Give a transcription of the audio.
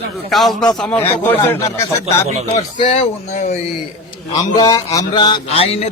কাজ বাজ আমার কথা হয়েছে। আপনার কাছে দাবি করছে ওই আমরা আইনের।